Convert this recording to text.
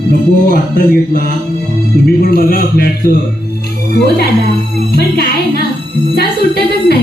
नको, आत्ताच घेतला. तुम्ही पण बघा फ्लॅटचं. हो दादा, पण काय आहे ना, चा सुटतच नाही.